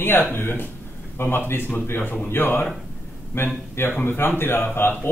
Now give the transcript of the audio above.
Nu vad matrismultiplikation gör, men vi har kommit fram till i alla fall att